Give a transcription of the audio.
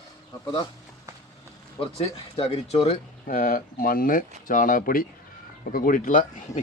അപ്പോൾ ദാ കുറച്ച് ചകിരിച്ചോറ്, മണ്ണ്, ചാണകപ്പൊടി ഒക്കെ കൂടിയിട്ടുള്ള.